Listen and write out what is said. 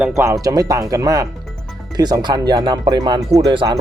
ดังกล่าวจะไม่ต่างกันมาก ที่สำคัญอย่านำปริมาณผู้โดยสาร